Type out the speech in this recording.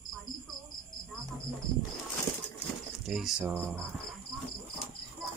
Okay, so.